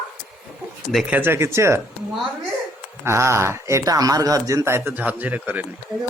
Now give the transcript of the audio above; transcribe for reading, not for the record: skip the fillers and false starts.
দেখেছো কিছু? হ্যাঁ, এটা আমার ঘর জিন, তাই তো ঝরঝরে করেনি।